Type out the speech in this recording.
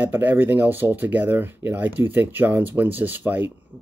But everything else altogether, you know, I do think Johns wins this fight.